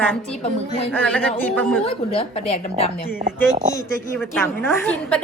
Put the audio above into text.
จีปลาหมึกห้วย เออแล้วก็จีปลาหมึก โอ้ยคุณเด้อปลาแดกดำๆเนี่ย เจ๊กี้เจ๊กี้มาตำให้เนาะ กินปลา